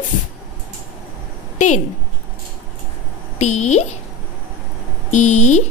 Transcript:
Tin. T E.